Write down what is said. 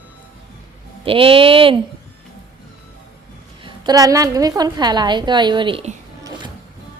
เจน ตลาดนัดก็มีคนขายหลายก็อยู่บ่ดิ